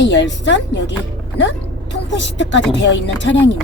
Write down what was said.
열선, 여기는 통풍 시트까지 되어 있는 차량입니다.